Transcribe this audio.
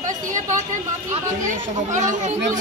बस ये बात है, माफी मांगे और हमको।